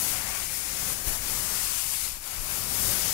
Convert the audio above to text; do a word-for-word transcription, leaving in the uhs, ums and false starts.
(no speech)